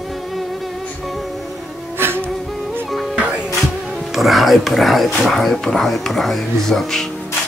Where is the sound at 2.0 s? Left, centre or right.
Right.